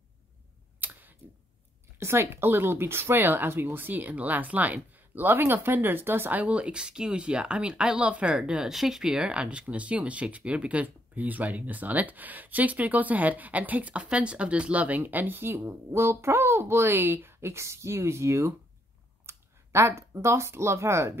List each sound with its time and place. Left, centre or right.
0.7 s clicking: right
2.0 s speech: right
6.4 s speech: centre; by 17.0 s right
17.0 s speech: right